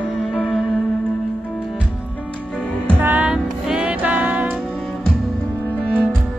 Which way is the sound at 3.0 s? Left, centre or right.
Right.